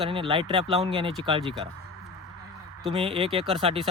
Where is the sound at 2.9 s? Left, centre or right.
Centre.